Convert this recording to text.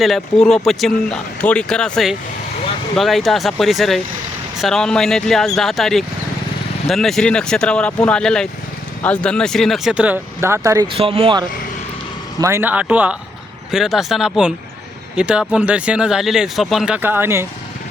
आहे. पूर्व पश्चिम थोडी करास आहे. बघा, इथं असा परिसर आहे. श्रावण महिन्यातली आज 10 तारीख, धनश्री नक्षत्रावर आपण आलेलो आहेत. आज धनश्री नक्षत्र, 10 तारीख, सोमवार, महिना आठवा. फिरत असताना आपण इथं आपण दर्शन झालेले आहेत सोपान काका आणि.